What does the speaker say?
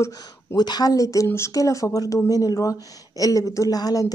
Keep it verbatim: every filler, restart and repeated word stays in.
واتحلت المشكلة، فبرضو من الرؤى اللي بتدل على.